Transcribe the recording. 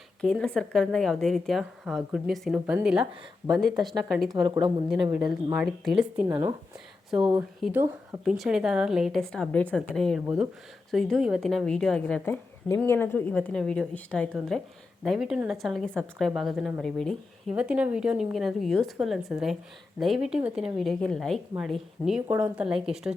ಕೇಂದ್ರ ಸರ್ಕಾರದಿಂದ ಯಾವುದೇ ರೀತಿಯ ಗುಡ್ ನ್ಯೂಸ್ ಇನ್ನೂ ಬಂದಿಲ್ಲ. ಬಂದಿದ ತಕ್ಷಣ ಖಂಡಿತವಾಗ್ಲೂ ಕೂಡ ಮುಂದಿನ ವೀಡಿಯೋಲಿ ಮಾಡಿ ತಿಳಿಸ್ತೀನಿ ನಾನು. ಸೊ ಇದು ಪಿಂಚಣಿದಾರರ ಲೇಟೆಸ್ಟ್ ಅಪ್ಡೇಟ್ಸ್ ಅಂತಲೇ ಹೇಳ್ಬೋದು. ಸೊ ಇದು ಇವತ್ತಿನ ವೀಡಿಯೋ ಆಗಿರುತ್ತೆ. ನಿಮಗೇನಾದರೂ ಇವತ್ತಿನ ವೀಡಿಯೋ ಇಷ್ಟ ಆಯಿತು ಅಂದರೆ ದಯವಿಟ್ಟು ನನ್ನ ಚಾನಲ್ಗೆ ಸಬ್ಸ್ಕ್ರೈಬ್ ಆಗೋದನ್ನು ಮರಿಬೇಡಿ. ಇವತ್ತಿನ ವೀಡಿಯೋ ನಿಮಗೇನಾದರೂ ಯೂಸ್ಫುಲ್ ಅನಿಸಿದ್ರೆ ದಯವಿಟ್ಟು ಇವತ್ತಿನ ವೀಡಿಯೋಗೆ ಲೈಕ್ ಮಾಡಿ. ನೀವು ಕೊಡೋವಂಥ ಲೈಕ್ ಎಷ್ಟೋ.